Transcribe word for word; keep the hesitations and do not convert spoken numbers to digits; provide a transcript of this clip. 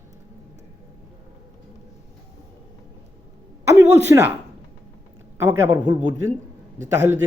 আমি বলছি না, আমাকে আবার ভুল বুঝবেন যে তাহলে যে।